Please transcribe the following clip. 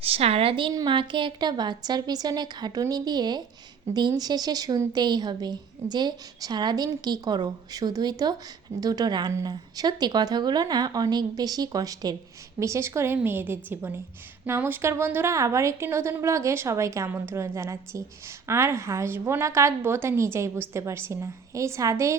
সারাদিন মাকে একটা বাচ্চার পিছনে খাটুনি দিয়ে দিন শেষে শুনতেই হবে যে সারাদিন কী করো, শুধুই তো দুটো রান্না। সত্যি কথাগুলো না অনেক বেশি কষ্টের, বিশেষ করে মেয়েদের জীবনে। নমস্কার বন্ধুরা, আবার একটি নতুন ব্লগে সবাইকে আমন্ত্রণ জানাচ্ছি। আর হাসবো না কাঁদবো তা নিজেই বুঝতে পারছি না। এই ছাদে।